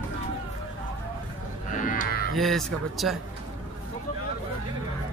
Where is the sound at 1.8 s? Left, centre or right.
Left.